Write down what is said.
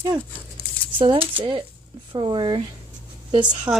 Yeah, so that's it for this.